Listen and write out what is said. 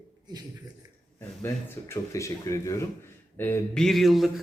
Teşekkür ederim. Evet, ben çok teşekkür ediyorum. Bir yıllık.